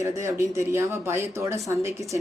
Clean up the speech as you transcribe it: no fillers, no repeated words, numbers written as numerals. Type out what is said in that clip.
அப்படின்னு தெரியாம பயத்தோட சந்தைக்கு.